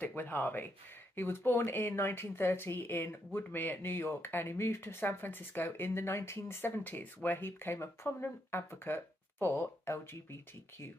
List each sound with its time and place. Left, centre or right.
0.0 s speech: left